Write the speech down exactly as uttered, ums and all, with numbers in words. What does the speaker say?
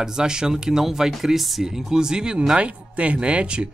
Achando que não vai crescer. Inclusive na internet.